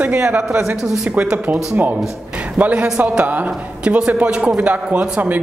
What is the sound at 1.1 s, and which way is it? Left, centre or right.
A man's voice, right.